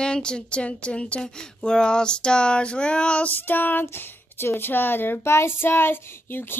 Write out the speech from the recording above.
Dun, dun, dun, dun, dun. We're all stars, we're all stars. To each other by size. You can't.